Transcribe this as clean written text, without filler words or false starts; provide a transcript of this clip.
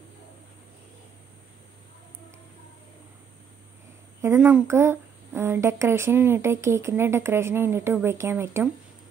ഇത് നമുക്ക് ഡെക്കറേഷന് വേണ്ടിയിട്ട്, കേക്കിന്റെ ഡെക്കറേഷന് വേണ്ടിയിട്ട് ഉപയോഗിക്കാൻ പറ്റും.